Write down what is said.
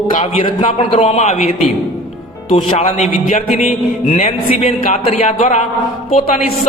કાવ્ય રચના પણ કરવામાં આવી હતી. તો શાળાની વિદ્યાર્થીની નેન્સીબેન કાતરિયા દ્વારા પોતાની